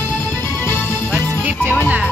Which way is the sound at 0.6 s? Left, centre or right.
Left.